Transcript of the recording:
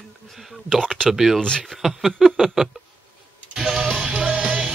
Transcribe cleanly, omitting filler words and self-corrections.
Dr. Beelzebub.